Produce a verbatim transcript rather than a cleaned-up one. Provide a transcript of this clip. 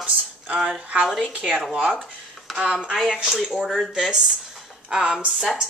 Uh, holiday catalog. Um, I actually ordered this um, set.